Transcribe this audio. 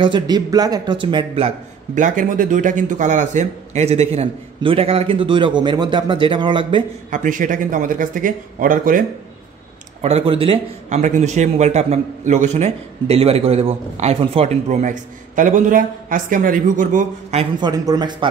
হচ্ছে deep black, একটা হচ্ছে ম্যাট ব্ল্যাক। ব্ল্যাকের মধ্যে দুইটা কিন্তু কালার আছে, এই যে দেখে নেন, দুইটা কালার কিন্তু দুই রকম। এর মধ্যে আপনার যেটা ভালো লাগবে আপনি সেটা কিন্তু আমাদের কাছ থেকে অর্ডার করে দিলে আমরা কিন্তু সেই মোবাইলটা আপনার লোকেশনে ডেলিভারি করে দেবো, iPhone 14 pro max. তাহলে বন্ধুরা, আজকে আমরা রিভিউ করবো iPhone 14 pro max.